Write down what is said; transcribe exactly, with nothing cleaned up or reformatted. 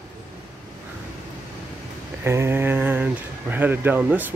And we're headed down this